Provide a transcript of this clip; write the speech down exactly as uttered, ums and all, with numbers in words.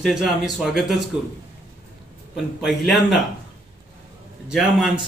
संस्थेचं आम्ही स्वागतच करू, पण पहिल्यांदा ज्या माणसा.